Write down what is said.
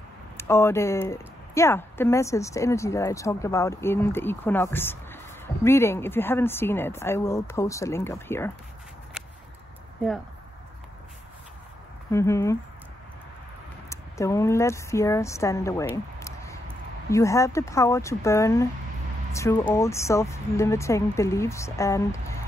Or the message, the energy that I talked about in the equinox reading. If you haven't seen it, I will post a link up here. Yeah. Don't let fear stand in the way. You have the power to burn through old self-limiting beliefs and